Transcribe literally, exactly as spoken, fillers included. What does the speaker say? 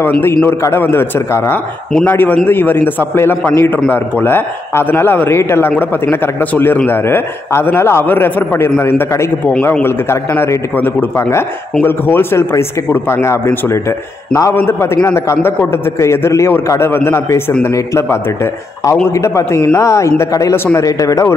வந்து இன்னொரு கடை வந்து வச்சிருக்காராம். முன்னாடி வந்து இவர் இந்த சப்ளைலாம் பண்ணிகிட்டு இருந்தார் போல். அதனால் அவர் ரேட் எல்லாம் கூட பார்த்தீங்கன்னா கரெக்டாக சொல்லியிருந்தார். அதனால் அவர் ரெஃபர் பண்ணியிருந்தார், இந்த கடைக்கு போங்க, உங்களுக்கு கரெக்டான ரேட்டுக்கு வந்து கொடுப்பாங்க, உங்களுக்கு ஹோல்சேல் ப்ரைஸ்க்கே கொடுப்பாங்க அப்படின்னு சொல்லிட்டு. நான் வந்து பார்த்தீங்கன்னா அந்த கந்தக்கோட்டத்துக்கு எதிரிலேயே ஒரு கடை வந்து நான் பேசியிருந்தேன் நெட்டில் பார்த்துட்டு. அவங்கக்கிட்ட பார்த்தீங்கன்னா இந்த கடையில் சொன்ன ரேட்டை விட ஒரு